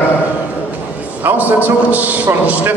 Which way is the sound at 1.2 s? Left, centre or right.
Right.